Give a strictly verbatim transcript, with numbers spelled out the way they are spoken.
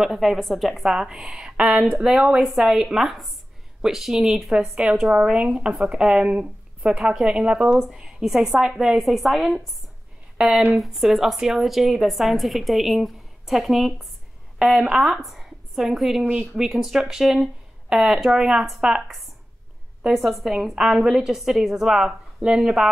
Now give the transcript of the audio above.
What their favourite subjects are. And they always say maths, which you need for scale drawing and for, um, for calculating levels. You say sci- they say science, um, so there's osteology, there's scientific dating techniques, um, art, so including re- reconstruction, uh, drawing artefacts, those sorts of things, and religious studies as well, learning about